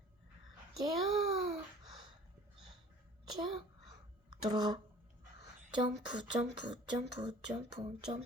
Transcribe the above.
뛰어. 뛰어. 점프, 점프, 점프, 점프, 점프.